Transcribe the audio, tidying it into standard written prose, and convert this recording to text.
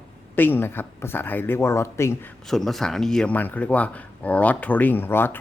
ติ้งนะครับ ภาษาไทยเรียกว่า Rotring ส่วนภาษาเยอรมันเขาเรียกว่า Rotring.